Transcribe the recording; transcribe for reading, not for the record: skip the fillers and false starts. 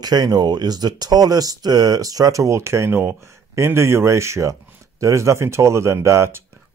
Volcano is the tallest stratovolcano in the Eurasia. There is nothing taller than that.